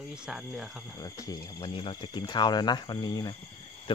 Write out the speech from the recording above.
อีสานเหนือครับ โอเคครับวันนี้เราจะกินข้าวแล้วนะวันนี้นะ